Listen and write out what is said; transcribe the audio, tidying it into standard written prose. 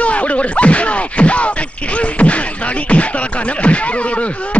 ഓട്, ഓട്. തടി ഇത്ര കനം. ഓട്, ഓട്.